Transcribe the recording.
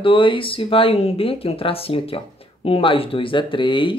2 e vai 1, bem aqui, um tracinho aqui, ó. 1 mais 2 é 3.